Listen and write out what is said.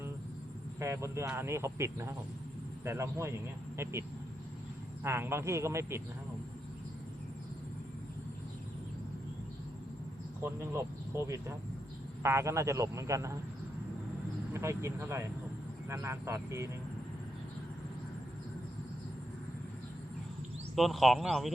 แพบนเรืออันนี้เขาปิดนะครับผมแต่ลำห้วยอย่างเงี้ยไม่ปิด อ่างบางที่ก็ไม่ปิดนะครับผม คนยังหลบโควิดนะครับ ปลาก็น่าจะหลบเหมือนกันนะฮะ ไม่ค่อยกินเท่าไหร่ครับผมนานๆตอดทีนึง โดนของนะไม่รู้